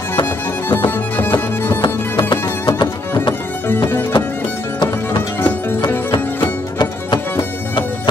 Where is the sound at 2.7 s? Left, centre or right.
Left.